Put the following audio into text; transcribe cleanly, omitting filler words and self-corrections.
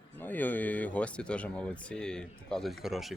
Ну і гості теж молодці, і показують хороший.